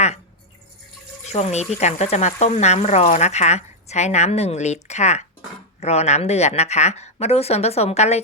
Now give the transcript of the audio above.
ช่วงนี้พี่กันก็จะมาต้มน้ำรอนะคะ ใช้น้ำ1 ลิตรค่ะ รอน้ำเดือดนะคะ มาดูส่วนผสมกันเลย